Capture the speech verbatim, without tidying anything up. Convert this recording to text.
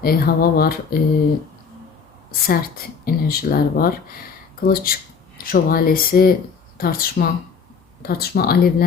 E, hava var, e, sərt enerjilər var. Kılıç şövalyesi tartışma, tartışma alevlənir.